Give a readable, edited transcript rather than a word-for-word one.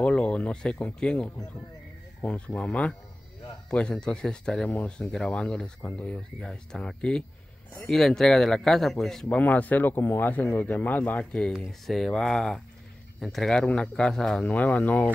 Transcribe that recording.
Solo, no sé con quién, o con su mamá. Pues entonces estaremos grabándoles cuando ellos ya están aquí. Y la entrega de la casa, pues vamos a hacerlo como hacen los demás, va, que se va a entregar una casa nueva, no.